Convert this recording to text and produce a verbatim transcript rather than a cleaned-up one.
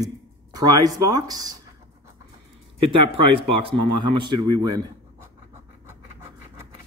Prize box. Hit that prize box, Mama. How much did we win?